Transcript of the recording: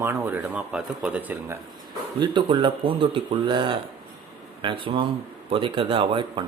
ஒரு இடமா பார்த்து புதைச்சிருங்க. வீட்டுக்குள்ளே பூந்தொட்டிக்குள்ளே மேக்ஸிமம் புதைக்கிறத அவாய்ட்.